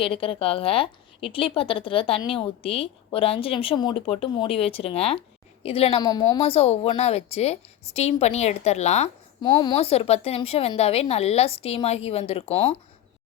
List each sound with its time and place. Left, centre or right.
0.0 s a woman's voice: left